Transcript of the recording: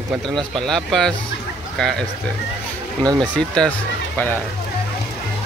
Encuentran unas palapas, unas mesitas para.